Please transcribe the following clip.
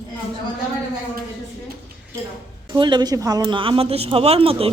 শরীরটা বেশি ভালো না, আমাদের সবার মতোই।